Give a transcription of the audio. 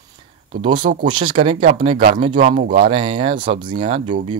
तो दोस्तों कोशिश करें कि अपने घर में जो हम उगा रहे हैं सब्जियां जो भी।